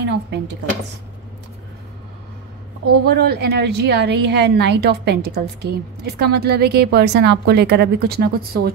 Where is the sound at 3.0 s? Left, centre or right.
Right.